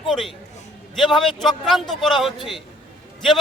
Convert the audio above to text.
করে যেভাবে চক্রান্ত করা হচ্ছে, যেভাবে।